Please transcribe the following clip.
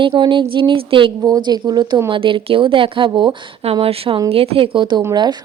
অনেক জিনিস দেখবো যেগুলো তোমাদেরকেও দেখাবো, আমার সঙ্গে থেকো তোমরা।